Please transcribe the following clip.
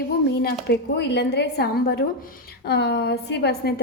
ನೀವು ಮೀನು ಹಾಕಬೇಕು, ಇಲ್ಲಾಂದರೆ ಸಾಂಬಾರು ಹಸಿ ವಾಸನೆ.